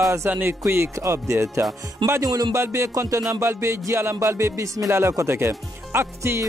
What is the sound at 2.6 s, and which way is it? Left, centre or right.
Speech, right.